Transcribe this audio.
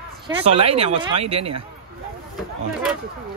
少来一点，我尝一点点。啊。